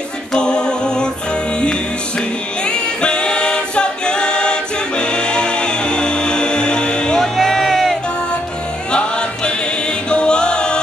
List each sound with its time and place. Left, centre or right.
0.4 s a capella: left
2.6 s singing: left
7.2 s music: centre
10.0 s choir: left